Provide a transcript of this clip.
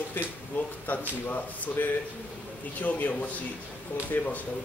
僕たちはそれに興味を持ち、このテーマを調べ。